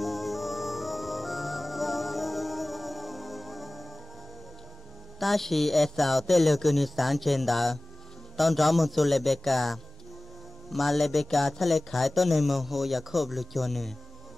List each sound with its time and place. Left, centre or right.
0.0 s music: centre
5.2 s speech: centre